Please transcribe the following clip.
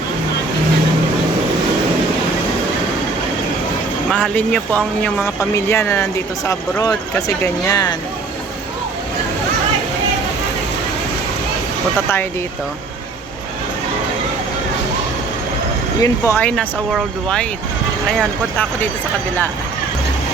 Mahalin niyo po ang inyong mga pamilya na nandito sa abroad kasi ganyan. Punta tayo dito. Yun po ay nasa worldwide. Ayan, punta ako dito sa kabila.